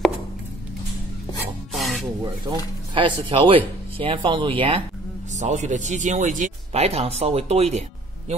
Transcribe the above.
好，放入碗中，开始调味。先放入盐，少许的鸡精、味精，白糖稍微多一点。因